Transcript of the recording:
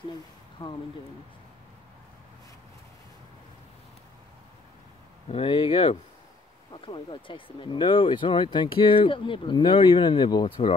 No harm in doing this. There you go. Oh, come on, you've got to taste the middle. No, it's all right, thank you. Just a little nibble at the middle. No, even a nibble, it's all right.